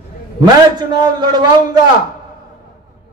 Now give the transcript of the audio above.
मैं चुनाव लड़वाऊंगा।